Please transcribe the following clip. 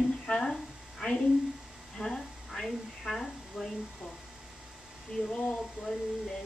Ha, Ain, Ha, Ain, Ha, Ghain, Kha. Siratal.